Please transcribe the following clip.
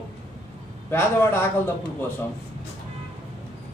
పేదవాడి ఆకలి దప్పుల కోసం.